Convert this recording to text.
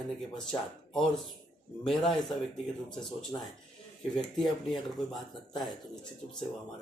के पश्चात, और मेरा ऐसा व्यक्तिगत रूप से सोचना है कि व्यक्ति अपनी अगर कोई बात रखता है तो निश्चित रूप से वो हमारे।